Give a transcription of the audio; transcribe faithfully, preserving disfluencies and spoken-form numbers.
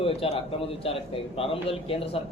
ವಿಚಾರ, ಅಕ್ರಮದ ವಿಚಾರಕ್ಕಾಗಿ ಪ್ರಾರಂಭದಲ್ಲಿ ಕೇಂದ್ರ ಸರ್ಕಾರ.